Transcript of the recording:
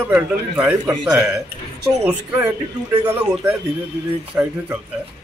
जब elderly drive करता है तो उसका एटीट्यूड एक अलग होता है, धीरे धीरे एक साइड से चलता है।